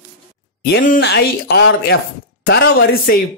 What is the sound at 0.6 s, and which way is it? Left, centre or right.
Speech, left.